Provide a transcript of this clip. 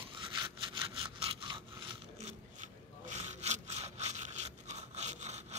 (no speech)